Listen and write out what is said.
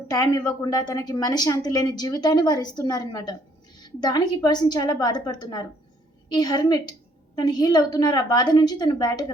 Time ఇవ్వకుండా తనకి మనశ్శాంతి లేని జీవితాన్ని వారు ఇస్తున్నారనమాట. దానికి ఈ పర్సన్ చాలా బాధపడుతున్నారు. ఈ హర్మిట్ తను హీల్ అవుతున్నారు. ఆ బాధ నుంచి తను బయటకు.